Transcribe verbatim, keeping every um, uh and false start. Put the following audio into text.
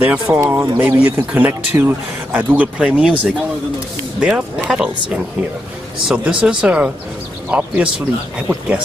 Therefore, maybe you can connect to uh, Google Play Music. There are pedals in here. So this is a, obviously, I would guess,